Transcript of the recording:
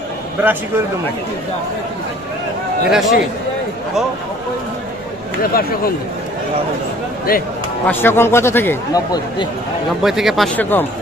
82 করে দেবো। 82? 500 কম। 500 কম কত থেকে? 90। 90 থেকে 500 কম।